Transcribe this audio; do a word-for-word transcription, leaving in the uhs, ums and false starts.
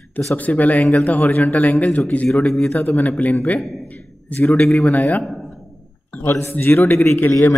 तो सबसे पहला एंगल था हॉरिजॉन्टल एंगल जो कि ज़ीरो डिग्री था, तो मैंने प्लेन पे ज़ीरो डिग्री बनाया और इस ज़ीरो डिग्री के लिए।